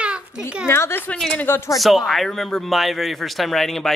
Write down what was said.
Now this one you're going to go towards mom. I remember my very first time riding a bike.